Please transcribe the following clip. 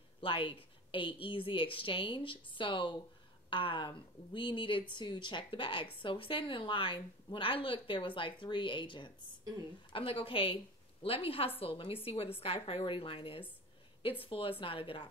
Like a easy exchange. So we needed to check the bags. So we're standing in line. When I looked, there was like three agents. I'm like, okay, let me hustle. Let me see where the Sky Priority line is. It's full. It's not a good option.